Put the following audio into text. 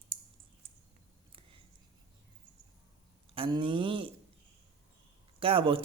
อันนี้9บวก